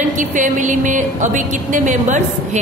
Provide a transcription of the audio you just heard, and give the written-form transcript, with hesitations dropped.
की फैमिली में अभी कितने मेंबर्स हैं?